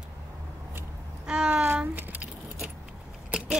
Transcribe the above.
It